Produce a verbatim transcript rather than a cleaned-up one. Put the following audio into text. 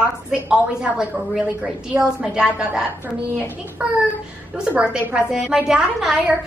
Because they always have like really great deals. My dad got that for me, I think for, it was a birthday present. My dad and I are